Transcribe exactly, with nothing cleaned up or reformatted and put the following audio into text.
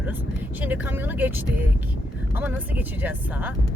Şimdi kamyonu geçtik. Ama nasıl geçeceğiz sağa?